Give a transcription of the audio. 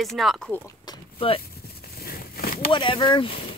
Is not cool, but whatever.